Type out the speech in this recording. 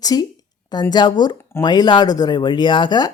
திருச்சி, தஞ்சாவூர், மயிலாடுதுறை வழியாக.